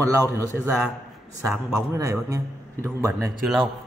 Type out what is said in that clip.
Mà lau thì nó sẽ ra sáng bóng thế này bác nhé, chứ nó không bẩn này, chưa lau.